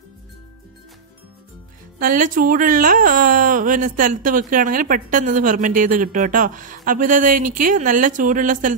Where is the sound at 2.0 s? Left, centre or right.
Right.